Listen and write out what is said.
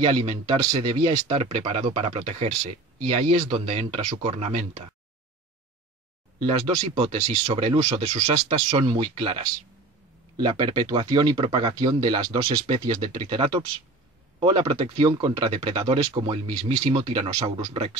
Alimentarse debía estar preparado para protegerse, y ahí es donde entra su cornamenta. Las dos hipótesis sobre el uso de sus astas son muy claras. La perpetuación y propagación de las dos especies de Triceratops, o la protección contra depredadores como el mismísimo Tyrannosaurus rex.